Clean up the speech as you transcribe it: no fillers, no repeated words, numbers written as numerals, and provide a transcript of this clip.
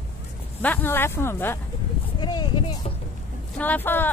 Mbak nge-live Mbak? Ini. Nge-live.